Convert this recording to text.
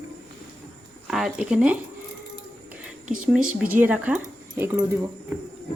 আর এখানে কিশমিশ ভিজিয়ে রাখা, এগুলো দিব।